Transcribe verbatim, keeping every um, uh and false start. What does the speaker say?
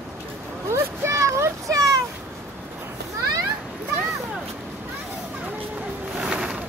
উঠছে উঠছে। মা।